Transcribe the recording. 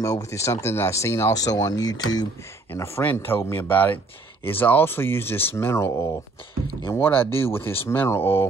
With is something that I've seen also on YouTube, and a friend told me about it, is I also use this mineral oil. And what I do with this mineral oil